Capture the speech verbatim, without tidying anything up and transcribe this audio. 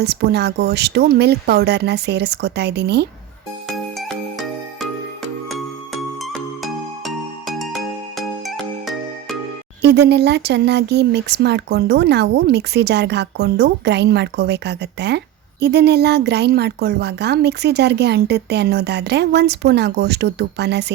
Spoon ಆಗುವಷ್ಟು milk ಪೌಡರ್ನ ಸೇರಿಸ್ಕೊತಾ ಇದ್ದೀನಿ. ಇದನ್ನೆಲ್ಲ ಚೆನ್ನಾಗಿ ಮಿಕ್ಸ್ ಮಾಡಿಕೊಂಡು ನಾವು ಮಿಕ್ಸಿ ಜಾರ್ಗೆ ಹಾಕ್ಕೊಂಡು ಗ್ರೈಂಡ್ ಮಾಡ್ಕೋಬೇಕಾಗತ್ತೆ. ಇದನ್ನೆಲ್ಲ ಗ್ರೈಂಡ್ ಮಾಡ್ಕೊಳ್ಳುವಾಗ ಮಿಕ್ಸಿ ಜಾರ್ಗೆ ಅಂಟುತ್ತೆ ಅನ್ನೋದಾದರೆ ಒಂದು ಸ್ಪೂನ್ ಆಗುವಷ್ಟು ತುಪ್ಪನ.